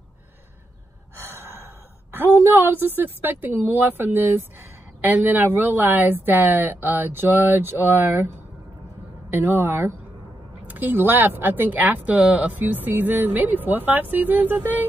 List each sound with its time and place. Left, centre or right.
1.2 s gasp: right
2.1 s a woman's voice: right
9.3 s a woman's voice: right